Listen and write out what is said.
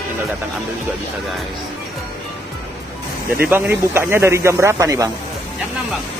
Tinggal datang ambil juga bisa guys. Jadi Bang, ini bukanya dari jam berapa nih Bang? Jam 6 Bang.